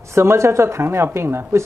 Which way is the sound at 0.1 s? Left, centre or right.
Right.